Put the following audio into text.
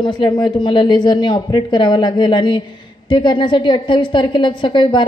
नसल्यामुळे तुम्हाला लेझरने ऑपरेट करावं लागेल आणि ते करण्यासाठी 28 तारखेला सकाळी 12.